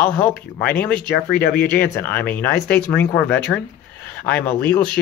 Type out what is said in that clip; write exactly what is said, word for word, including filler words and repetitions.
I'll help you. My name is Jeffrey W. Jansen. I'm a United States Marine Corps veteran. I'm a legal shield.